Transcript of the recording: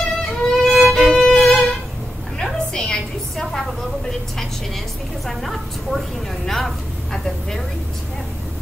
I'm noticing I do still have a little bit of tension, and it's because I'm not torquing enough at the very tip.